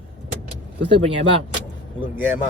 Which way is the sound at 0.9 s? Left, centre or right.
Right.